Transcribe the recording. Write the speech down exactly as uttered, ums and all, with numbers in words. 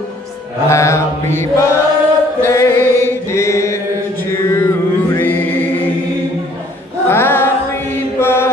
Happy birthday, dear Judy. Happy birthday.